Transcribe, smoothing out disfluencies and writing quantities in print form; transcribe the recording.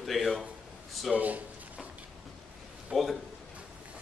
Potato. So all the